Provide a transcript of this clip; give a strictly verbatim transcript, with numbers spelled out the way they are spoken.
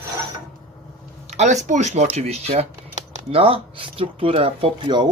Ale spójrzmy oczywiście na strukturę popiołu.